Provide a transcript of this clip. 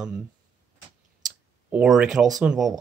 Or it could also involve